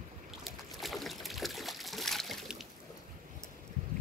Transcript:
(no speech)